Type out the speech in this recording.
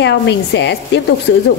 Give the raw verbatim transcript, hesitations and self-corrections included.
Theo mình sẽ tiếp tục sử dụng.